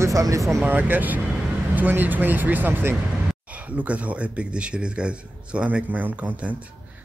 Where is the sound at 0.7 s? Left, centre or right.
Right.